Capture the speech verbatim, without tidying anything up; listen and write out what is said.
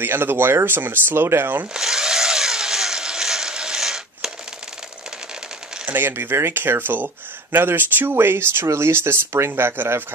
The end of the wire, so I'm going to slow down. And again, be very careful. Now there's two ways to release this spring back that I've